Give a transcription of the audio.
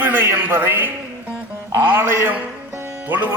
என்பதை ஆலயம் தொழுவ.